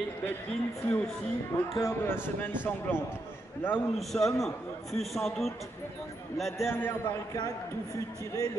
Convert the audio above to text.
Belbine fut aussi au cœur de la semaine sanglante. Là où nous sommes fut sans doute la dernière barricade d'où fut tiré le